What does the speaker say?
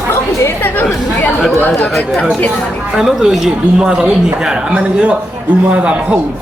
ဟုတ်လေတန်ပြုတ်ဆိုလူတွေက ဟုတ်တယ်ဟုတ်တယ်ဟုတ်တယ်ဟုတ်တယ်။သံပြုတ်ဆိုလို့ရှိရင်လူမာစာလို့မြင်ကြတာအမှန်တကယ်တော့လူမာစာမဟုတ်ဘူး။